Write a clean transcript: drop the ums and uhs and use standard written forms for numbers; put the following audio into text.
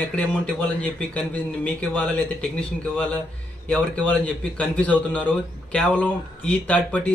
ఎక్కడ అమౌంట్ ఇవ్వాలని చెప్పి కన్ఫ్యూజ్, మీకు ఇవ్వాలా లేకపోతే టెక్నీషియన్కి ఇవ్వాలా, ఎవరికి ఇవ్వాలని చెప్పి కన్ఫ్యూజ్ అవుతున్నారు. కేవలం ఈ థర్డ్ పార్టీ.